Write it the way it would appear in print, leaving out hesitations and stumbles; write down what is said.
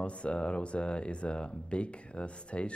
Rose is a big stage.